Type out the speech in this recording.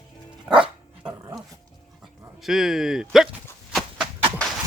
시작!